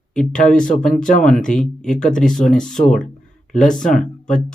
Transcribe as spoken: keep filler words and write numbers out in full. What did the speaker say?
અઠ્ઠાવીસો પંચાવનથી એકત્રીસો ને સોળ, લસણ.